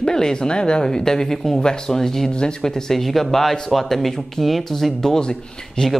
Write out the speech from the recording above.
Beleza, né? Deve vir com versões de 256 GB ou até mesmo 512 GB.